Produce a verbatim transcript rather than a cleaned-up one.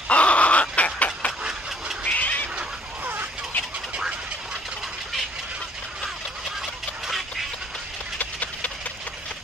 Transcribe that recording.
(no speech)